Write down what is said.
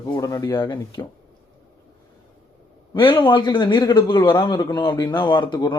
உடனடியாக நிற்கும். மேலும் வாழ்க்கையில் இந்த நீர்க்கடுப்புகள் வராமல் இருக்கணும் அப்படின்னா வாரத்துக்கு ஒரு